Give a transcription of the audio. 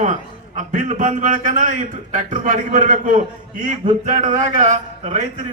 ಆ ಬಿಲ್ ಬಂದ ಬಳಕನ ಈ ಟ್ರ್ಯಾಕ್ಟರ್ ಬಾಡಿಗೆ ಬರಬೇಕು. ಈ ಗುದ್ದಾಟದಾಗ ರೈತರು.